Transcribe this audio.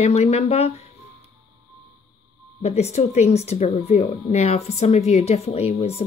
Family member, but there's still things to be revealed. Now, for some of you, it definitely was